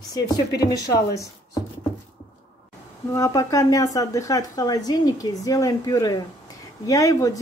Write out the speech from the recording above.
Все перемешалось. Ну а пока мясо отдыхает в холодильнике, сделаем пюре. Я его